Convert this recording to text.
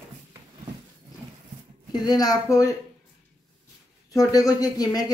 किसी दिन आपको छोटे गोश्त के कीमे के।